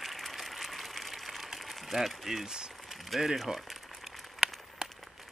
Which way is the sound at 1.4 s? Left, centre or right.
Centre.